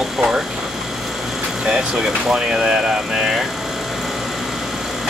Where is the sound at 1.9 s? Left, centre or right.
Centre.